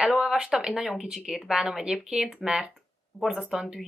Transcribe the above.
Elolvastam, egy nagyon kicsikét bánom egyébként, mert borzasztóan dühített.